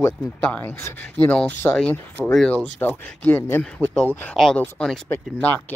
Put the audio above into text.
With them things, you know what I'm saying? For reals though, getting them with all those unexpected knockouts.